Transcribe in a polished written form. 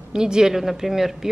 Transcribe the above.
Неделю, например,